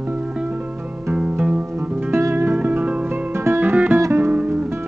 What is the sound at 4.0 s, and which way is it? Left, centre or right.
Music, right.